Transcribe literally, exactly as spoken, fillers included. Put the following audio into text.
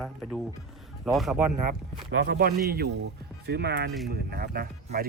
ไปดู ล้อคาร์บอนนะครับล้อคาร์บอนนี่อยู่ซื้อมา หมื่นนะครับนะหมายถึง